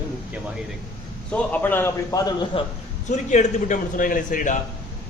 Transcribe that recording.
முக்கியமாக இருக்கு. ஸோ அப்ப நாங்க அப்படி பார்த்தோம்னா சுருக்கி எடுத்து விட்டோம்னு சொன்னா எங்களுக்கு சரிடா.